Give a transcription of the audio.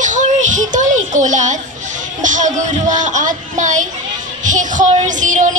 শীতলী কোলাত ভাগৰুৱা আত্মাই শেষৰ জিৰণি।